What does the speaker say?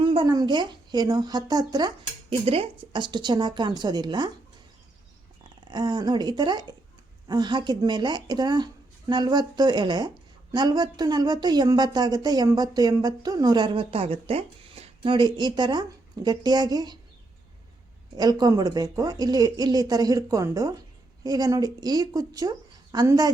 ತುಂಬ ನಮಗೆ ಏನು ಹತ್ತ ಹತ್ತಿರ ಇದ್ದರೆ ಅಷ್ಟು ಚೆನ್ನಾಗಿ ಕಾಣಿಸೋದಿಲ್ಲ. ನೋಡಿ, ಈ ಥರ ಹಾಕಿದ ಮೇಲೆ ಇದರ 40 ಎಳೆ, 40 40 80 ಆಗುತ್ತೆ, 80 80 160 ಆಗುತ್ತೆ. ನೋಡಿ, ಈ ಥರ ಗಟ್ಟಿಯಾಗಿ ಎಳ್ಕೊಂಬಿಡಬೇಕು. ಇಲ್ಲಿ ಈ ಥರ ಹಿಡ್ಕೊಂಡು ಈಗ ನೋಡಿ, ಈ ಕುಚ್ಚು ಅಂದಾಜು.